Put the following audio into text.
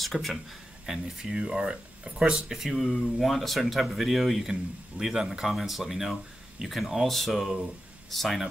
Description. And if you are, of course, if you want a certain type of video, you can leave that in the comments, let me know. You can also sign up.